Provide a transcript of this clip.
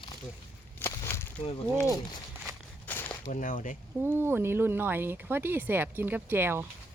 โอ้ย โอ้ บ่เน่าเด้ อู้นี่รุ่นหน่อยนี่พอดีแสบกินกับแจว